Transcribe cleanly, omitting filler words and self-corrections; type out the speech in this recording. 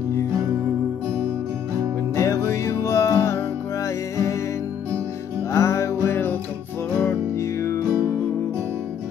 You. Whenever you are crying, I will comfort you.